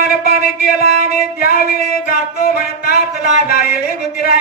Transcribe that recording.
पान केला आणि त्यावेळी जातो म्हणतात लाला येळे.